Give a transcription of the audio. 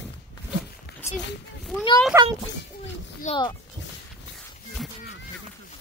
지금 동영상 찍고 있어.